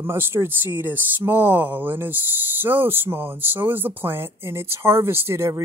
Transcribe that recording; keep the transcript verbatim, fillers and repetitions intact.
The mustard seed is small and is so small, and so is the plant, and it's harvested every